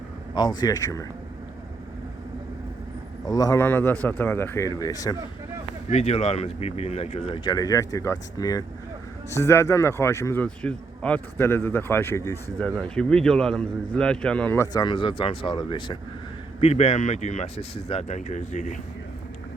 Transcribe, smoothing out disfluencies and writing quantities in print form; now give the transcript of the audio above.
6-ya kimi. Allah alana da satana da xeyir versin. Videolarımız bir-birindən gözəl gələcəkdir, qaçırtmayın. Sizlərdən də xahişimiz odur ki, artıq dərəcədə xahiş edirik sizlərdən ki, videolarımızı izlərkən Allah canınıza can sağlığı versin. Bir bəyənmə düyməsi sizlərdən gözləyirik.